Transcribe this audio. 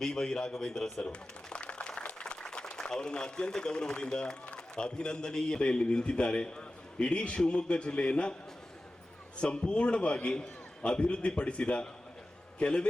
BY Raghavendra sir ಅವರನ್ನು ಅತ್ಯಂತ ಗೌರವದಿಂದ ಅಭಿನಂದನೀಯತೆಯಲ್ಲಿ ನಿಂತಿದ್ದಾರೆ. ಇಡೀ ಶಿವಮೊಗ್ಗ ಜಿಲ್ಲೆಯನ್ನ ಸಂಪೂರ್ಣವಾಗಿ ಅಭಿವೃದ್ಧಿಪಡಿಸಿದ ಕೆಲವೇ.